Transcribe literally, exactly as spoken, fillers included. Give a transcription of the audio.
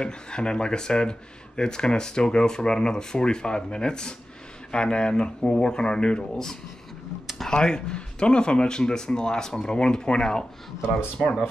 And then, like I said, it's gonna still go for about another forty-five minutes, and then we'll work on our noodles. I don't know if I mentioned this in the last one, but I wanted to point out that I was smart enough.